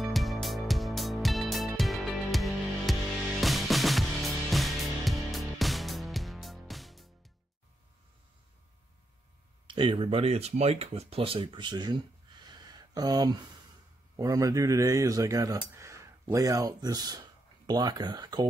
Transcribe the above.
Hey everybody, it's Mike with Plus 8 Precision. What I'm going to do today is I got to lay out this block of cold.